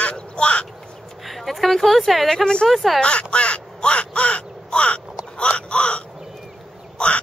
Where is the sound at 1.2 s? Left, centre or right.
Centre.